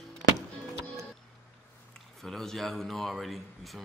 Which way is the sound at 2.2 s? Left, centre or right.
Centre.